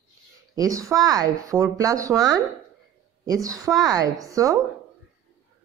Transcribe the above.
is 5. 4 plus 1 is 5. So